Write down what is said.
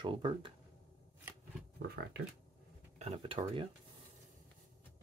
Schulberg, Refractor, Anna Vittoria.